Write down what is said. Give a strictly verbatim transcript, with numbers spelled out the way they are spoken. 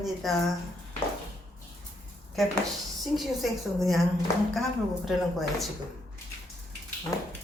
입니다. 그래갖고 싱싱생숭 그냥 까불고 그러는 거예요 지금. 어?